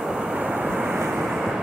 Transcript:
(no speech)